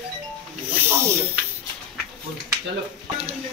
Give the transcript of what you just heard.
चलो।